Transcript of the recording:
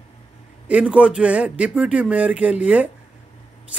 इनको जो है डिप्यूटी मेयर के लिए।